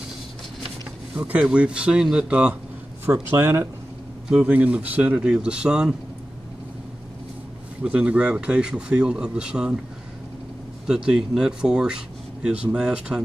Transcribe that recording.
Okay, we've seen that for a planet moving in the vicinity of the sun, within the gravitational field of the sun, that the net force is the mass times